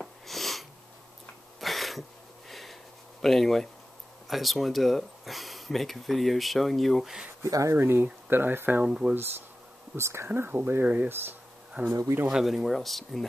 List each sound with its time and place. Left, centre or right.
0.0 s sniff: centre
1.6 s throat clearing: centre
2.5 s a sound: centre
4.3 s speech: centre
7.4 s speech: right
7.8 s speech: right
8.8 s speech: centre
9.1 s speech: right
10.2 s speech: right
11.9 s speech: right
12.3 s speech: centre